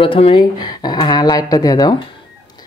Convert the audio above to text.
প্রথমেই লাইটটা দিয়ে দাও।